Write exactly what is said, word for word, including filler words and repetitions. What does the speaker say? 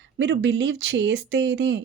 మీరు బిలీవ్ చేస్తేనే.